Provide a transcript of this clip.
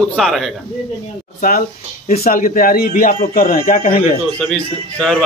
उत्साह रहेगा। इस साल की तैयारी भी आप लोग कर रहे हैं, क्या कहेंगे? तो सभी शहर।